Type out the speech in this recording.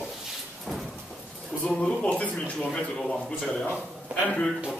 Uzunluğu 30 min kilometr olan bu cərəyan ən böyük.